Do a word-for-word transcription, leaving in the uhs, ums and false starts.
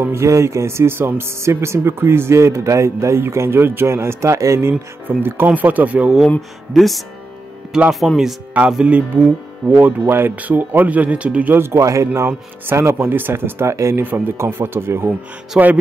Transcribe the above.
From here you can see some simple simple quiz here that, I, that you can just join and start earning from the comfort of your home. This platform is available worldwide, so all you just need to do, just go ahead now, sign up on this site and start earning from the comfort of your home. So I